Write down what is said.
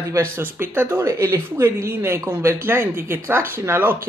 Verso spettatore e le fughe di linee convergenti che tracciano l'occhio.